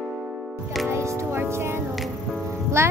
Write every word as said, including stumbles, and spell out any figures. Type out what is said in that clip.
Guys, to our channel. Last